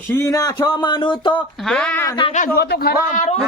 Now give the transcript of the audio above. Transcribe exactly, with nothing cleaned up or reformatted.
શી નાખ્યો માનું તો. હા કાકા, જો તો ખરા હારું.